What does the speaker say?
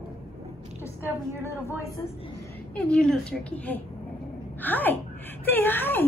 Discover your little voices and your little turkey. Hey. Hi. Say hi.